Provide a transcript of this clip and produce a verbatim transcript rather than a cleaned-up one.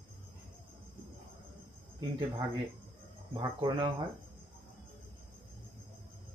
তিনটে ভাগে ভাগ করে নেওয়া হয়।